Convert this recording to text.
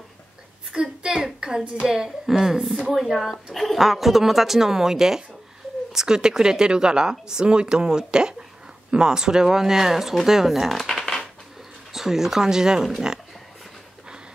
作ってる感じで、すごいなと。あ、子供たちの思い出作ってくれてるからすごいと思うって。まあそれはね、そうだよね。そういう感じだよね。